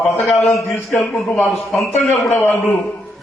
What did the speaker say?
పథకాలను తీసుకెళ్కుంటూ వాళ్ళు సొంతంగా కూడా వాళ్ళు.